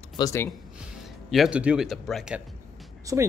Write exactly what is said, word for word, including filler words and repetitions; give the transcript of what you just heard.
First thing, you have to deal with the bracket. So when